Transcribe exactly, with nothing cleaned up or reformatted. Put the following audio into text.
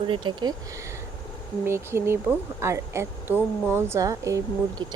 এটাকে মেখে নিব। আর এত মজা এই মুরগিটা।